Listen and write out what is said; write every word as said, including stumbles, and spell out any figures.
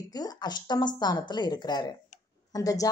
அஷ்டமஸ்தானத்தில் இருக்கிறாரு. அந்த ஜா.